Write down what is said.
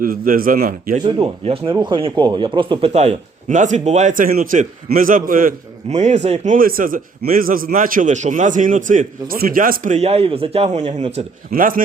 За Я йду, я ж не рухаю нікого, я просто питаю. У нас відбувається геноцид. Ми заікнулися, ми зазначили, що в нас геноцид. Суддя сприяє затягуванню геноциду. В нас не